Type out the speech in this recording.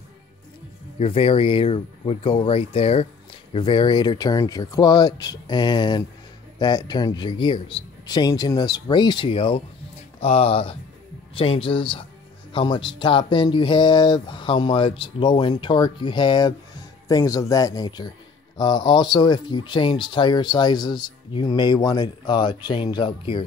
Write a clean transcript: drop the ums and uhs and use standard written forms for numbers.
Your variator would go right there. Your variator turns your clutch, and that turns your gears. Changing this ratio changes how much top end you have, how much low end torque you have, things of that nature. Also, if you change tire sizes, you may want to change out gears.